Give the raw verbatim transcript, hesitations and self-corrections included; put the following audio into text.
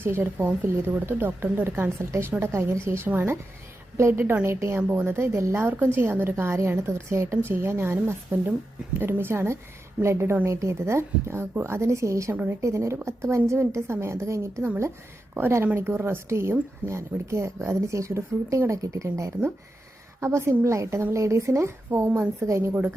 ശേഷം ഒരു form fill ചെയ്ത് കൊടുത്തു. ഡോക്ടറിൻ്റെ ഒരു കൺസൾട്ടേഷനൂടെ കഴിഞ്ഞതിന് ശേഷമാണ് ബ്ലഡ് ഡൊണേറ്റ് ചെയ്യാൻ പോകുന്നത്. ഇതെല്ലാവർക്കും ചെയ്യാവുന്നൊരു കാര്യമാണ്, തീർച്ചയായിട്ടും ചെയ്യാം. ഞാനും ഹസ്ബൻഡും ഒരുമിച്ചാണ് ബ്ലഡ് ഡൊണേറ്റ് ചെയ്തത്. അതിന് ശേഷം ഡൊണേറ്റ് ചെയ്തതിന് ഒരു പത്ത് പതിനഞ്ച് മിനിറ്റ് സമയം, അത് കഴിഞ്ഞിട്ട് നമ്മൾ ഒരു അരമണിക്കൂർ റെസ്റ്റ് ചെയ്യും. ഞാൻ ഇവിടേക്ക് അതിന് ശേഷം ഒരു ഫ്രൂട്ടിയും കൂടെ കിട്ടിയിട്ടുണ്ടായിരുന്നു. അപ്പോൾ സിമ്പിളായിട്ട് നമ്മൾ ലേഡീസിന് ഫോർ മന്ത്സ് കഴിഞ്ഞ് കൊടുക്കുക.